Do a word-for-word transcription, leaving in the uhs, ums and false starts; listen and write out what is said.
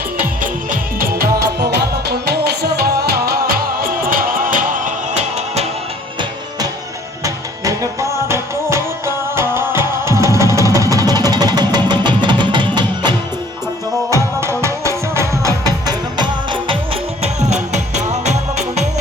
આ તો વાલપનું સવાલ, એને પાર તું ઉતાર. આ તો વાલપનું સવાલ, એને પાર તું ઉતાર. આ વાલપનું.